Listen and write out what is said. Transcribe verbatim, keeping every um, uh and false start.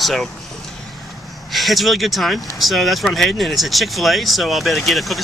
So it's a really good time. So that's where I'm heading, and it's a Chick-fil-A, so I'll be able to get a cook.